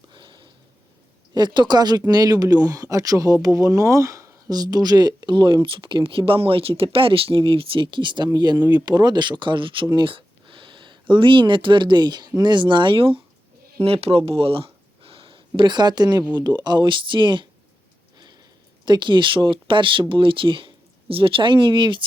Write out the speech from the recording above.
Як то кажуть, не люблю. А чого? Бо воно з дуже лоєм цупким. Хіба мої ті теперішні вівці якісь там є нові породи, що кажуть, що в них лій не твердий. Не знаю, не пробувала. Брехати не буду. А ось ці такі, що от перші були ті звичайні вівці.